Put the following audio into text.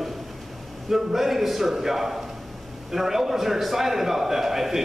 They're ready to serve God. And our elders are excited about that, I think.